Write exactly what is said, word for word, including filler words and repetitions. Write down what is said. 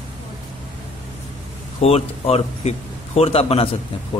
Fourth और fifth, fourth आप बना सकते हैं, फोर्थ।